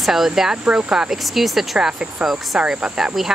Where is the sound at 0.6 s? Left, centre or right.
Right.